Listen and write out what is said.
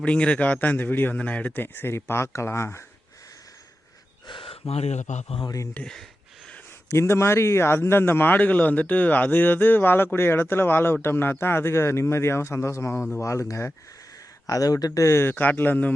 அப்படிங்கிறதுக்காக தான் இந்த வீடியோ வந்து நான் எடுத்தேன். சரி பார்க்கலாம், மாடுகளை பார்ப்போம் அப்படின்ட்டு. இந்த மாதிரி அந்தந்த மாடுகளை வந்துட்டு அது அது வாழக்கூடிய இடத்துல வாழ விட்டோம்னா தான் அதுக நிம்மதியாகவும் சந்தோஷமாகவும் வந்து வாழுங்க. அதை விட்டுட்டு காட்டில் வந்து.